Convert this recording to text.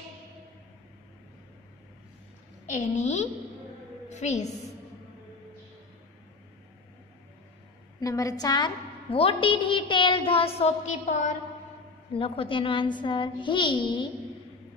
Any fish. Number 4, what did he tell the shopkeeper? લખો તેનો answer. He